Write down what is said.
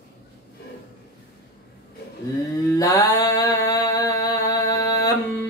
লাম।